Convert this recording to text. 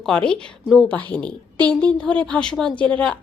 করে নৌবাহিনী। 3 দিন ধরে ভাসমান জেলেরা।